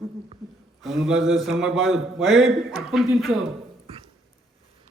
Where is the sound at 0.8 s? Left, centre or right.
Centre.